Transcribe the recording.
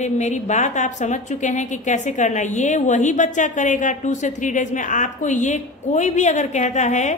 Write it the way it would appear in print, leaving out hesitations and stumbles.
मेरी बात आप समझ चुके हैं कि कैसे करना है। ये वही बच्चा करेगा 2 से 3 डेज में। आपको ये कोई भी अगर कहता है।